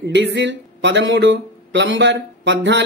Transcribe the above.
Diesel 13, plumber 14.